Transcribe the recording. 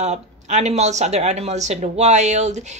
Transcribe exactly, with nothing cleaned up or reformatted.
Animals, other animals in the wild.